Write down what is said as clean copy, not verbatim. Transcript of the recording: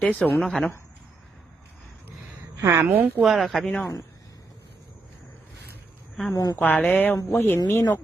ไธสงเนาะค่ะเนาะ 5 โมงกว่าแล้วค่ะพี่น้อง 5 โมงกว่าแล้ว บ่เห็นมีนก